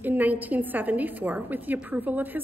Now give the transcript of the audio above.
In 1974, with the approval of his